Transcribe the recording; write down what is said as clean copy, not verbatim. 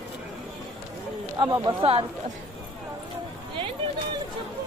అబ్బాబా, sorry sorry.